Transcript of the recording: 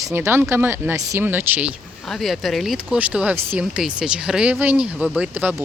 Сніданками на 7 ночей. Авіапереліт коштував 7 тисяч гривень в обидва.